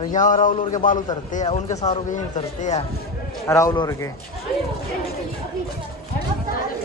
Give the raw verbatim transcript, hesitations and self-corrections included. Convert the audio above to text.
यहाँ राहुल और के बाल उतरते हैं, उनके सारों के यहीं उतरते हैं राहुल और के।